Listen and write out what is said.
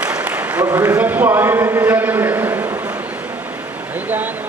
और हमें सबको आगे लेके जाने में।